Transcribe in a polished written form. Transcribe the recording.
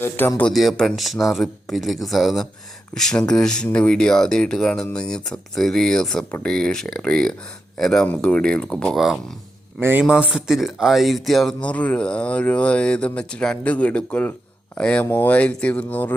ഏറ്റവും പുതിയ പെൻഷൻ അറിയിപ്പിലേക്ക് സ്വാഗതം. വിഷ്ണു കൃഷ്ണന്റെ വീഡിയോ ആദ്യമായിട്ട് കാണുന്നെങ്കിൽ സബ്സ്ക്രൈബ് ചെയ്യുക, സപ്പോർട്ട് ചെയ്യുക, ഷെയർ ചെയ്യുക. നേരെ നമുക്ക് വീഡിയോയിലേക്ക് പോകാം. മെയ് മാസത്തിൽ 1600 രൂപ വീതം വെച്ച് രണ്ട് ഗഡുക്കൾ ആയ 3200.